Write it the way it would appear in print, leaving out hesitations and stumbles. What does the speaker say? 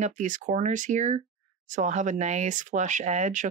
Up these corners here, so I'll have a nice flush edge.